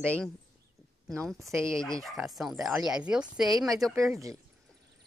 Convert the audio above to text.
Não sei a identificação dela. Aliás, eu sei, mas eu perdi.